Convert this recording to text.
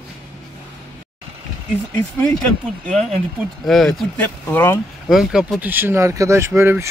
If we can put and put tape around. Ön kaput için arkadaş böyle bir